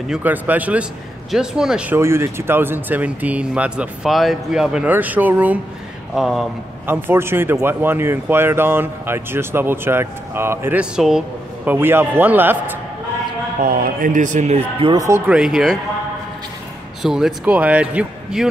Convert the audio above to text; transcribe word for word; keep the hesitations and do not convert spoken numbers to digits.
New Car Specialist. Just want to show you the two thousand seventeen Mazda five we have in our showroom. Um, unfortunately, the white one you inquired on, I just double checked. Uh, it is sold, but we have one left, uh, and it's in this beautiful gray here. So let's go ahead. You, you